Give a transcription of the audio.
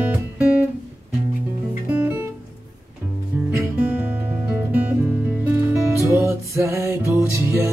坐在不起眼。